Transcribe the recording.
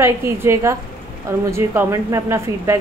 Try कीजिएगा और मुझे कमेंट में अपना फीडबैक।